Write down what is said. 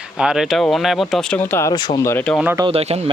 আর এটা ওড়না এবং টপসটা কিন্তু আরও সুন্দর। এটা ওড়নাটাও দেখেন।